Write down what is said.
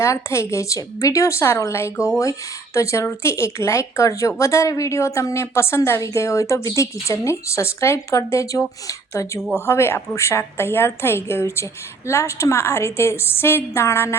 થઈ ગઈ છે. વિડીયો સારો લાગ્યો હોય તો જરૂરથી એક લાઇક કરજો. વધારે વિડીયો તમને પસંદ આવી ગયો હોય તો વિધિ કિચનને સબસ્ક્રાઈબ કરી દેજો. તો જુઓ, હવે આપણું શાક તૈયાર થઈ ગયું છે. લાસ્ટમાં આ રીતે સેજ દાણાના.